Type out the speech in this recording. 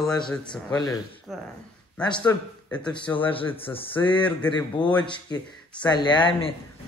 Ложится, Полюш? Да. На что это все ложится? Сыр, грибочки, салями.